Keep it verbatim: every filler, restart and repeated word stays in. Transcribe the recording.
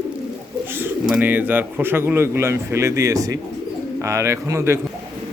মানে যার খোসাগুলো এগুলো আমি ফেলে দিয়েছি। আর এখনও দেখুন।